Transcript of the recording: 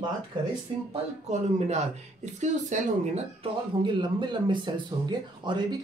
बात करें simple columnar, इसके जो सेल होंगे ना टॉल होंगे, लंबे लंबे सेल्स होंगे और ये भी।